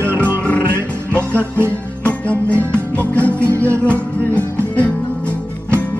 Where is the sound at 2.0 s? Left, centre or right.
Centre.